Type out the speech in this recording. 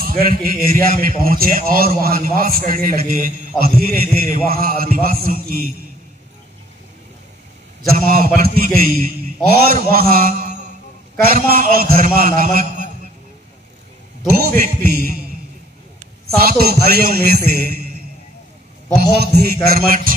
गढ़ के एरिया में पहुंचे और वहां निवास करने लगे और धीरे धीरे वहां आदिवासियों की जमाव बढ़ती गई और वहां कर्मा और धर्मा नामक दो व्यक्ति सातों भाइयों में से बहुत ही कर्मठ।